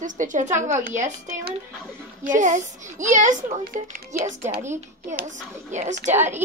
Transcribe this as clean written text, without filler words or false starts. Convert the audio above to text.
This bitch. You talk about yes, Dalen? Yes. Yes, mother. Yes, daddy. Yes. Yes, daddy.